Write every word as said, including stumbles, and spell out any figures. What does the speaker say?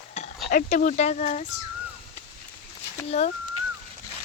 একটা ভুট্টা গাছ হলো।